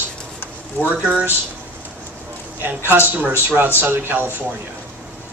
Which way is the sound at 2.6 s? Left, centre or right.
Right.